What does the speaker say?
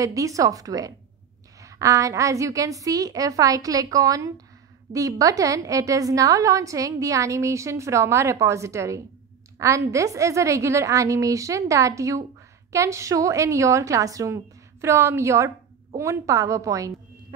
With the software. And as you can see, if I click on the button, it is now launching the animation from our repository. And this is a regular animation that you can show in your classroom from your own PowerPoint.